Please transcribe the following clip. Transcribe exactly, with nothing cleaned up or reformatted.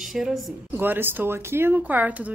Cheirosinho. Agora estou aqui no quarto do